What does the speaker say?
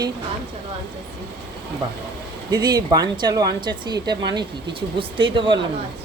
বাহ দিদি, বানচালো আনচাসি এটা মানে কি? কিছু বুঝতেই তো পারলাম না।